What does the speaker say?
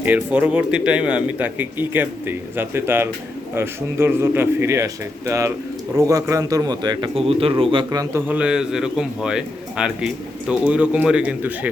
এর পরবর্তী টাইমে আমি তাকে ই ক্যাপ দিই, যাতে তার সৌন্দর্যটা ফিরে আসে। তার রোগাক্রান্তর মতো, একটা কবুতর রোগাক্রান্ত হলে যেরকম হয় আর কি, তো ওই রকমেরই কিন্তু সে।